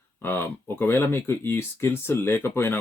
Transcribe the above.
ఒకవేళ మీకు ఈ స్కిల్స్ లేకపోయినా.